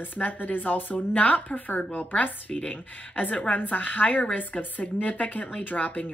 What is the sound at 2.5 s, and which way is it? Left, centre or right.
A woman's voice, left.